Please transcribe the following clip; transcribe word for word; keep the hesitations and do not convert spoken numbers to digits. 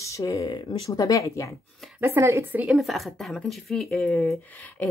مش متباعد يعني. بس أنا لقيت ثري ام فاخدتها، ما كانش فيه آه،